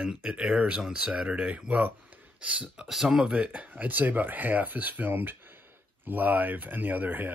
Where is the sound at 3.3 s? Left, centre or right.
Right.